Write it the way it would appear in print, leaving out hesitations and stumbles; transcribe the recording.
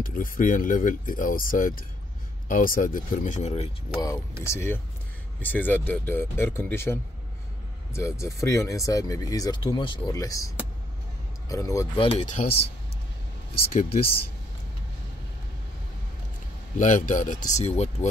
Refrigerant level outside the permission range. Wow, you see here, it says that the air condition, the freon inside may be either too much or less. I don't know what value it has. Skip this live data to see what.